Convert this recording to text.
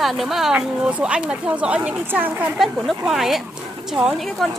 Nếu mà một số anh mà theo dõi những cái trang fanpage của nước ngoài ấy, những cái con.